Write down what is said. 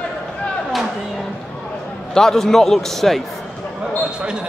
Oh dear. That does not look safe.